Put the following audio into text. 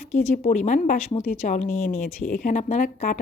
KG পরিমাণ বাসমতি চাউল নিয়ে নিয়েছি। এখানে আপনারা কাটা